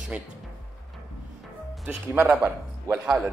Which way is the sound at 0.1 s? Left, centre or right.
Centre.